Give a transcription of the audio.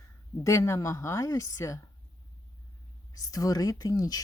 Де намагаюся створити.